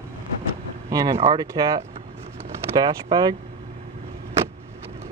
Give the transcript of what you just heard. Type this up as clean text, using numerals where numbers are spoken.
And an Arctic Cat dash bag.